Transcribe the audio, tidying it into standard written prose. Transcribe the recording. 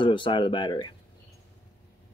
Side of the battery.